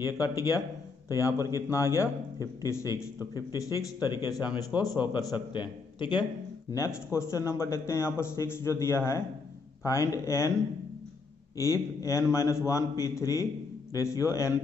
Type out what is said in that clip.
ये कट गया, तो यहाँ पर कितना आ गया 56। तो 56 तरीके से हम इसको शो कर सकते हैं, ठीक है। Next question number देखते हैं, यहाँ पर 6 जो दिया है, find n if n minus 1 P3 ratio n।